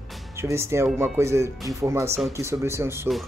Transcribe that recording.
Deixa eu ver se tem alguma coisa de informação aqui sobre o sensor.